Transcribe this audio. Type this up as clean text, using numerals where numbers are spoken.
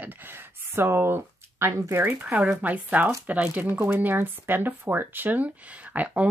So I'm very proud of myself that I didn't go in there and spend a fortune. I